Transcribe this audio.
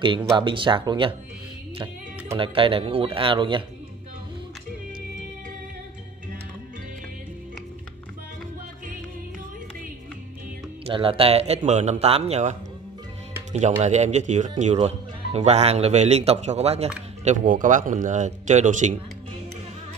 Kiện và pin sạc luôn nha. Đây, con này cây này cũng USA luôn nha. Đây là TSM58 nha các bác. Dòng này thì em giới thiệu rất nhiều rồi và hàng là về liên tục cho các bác nhé, để phục vụ các bác mình chơi đồ xịn.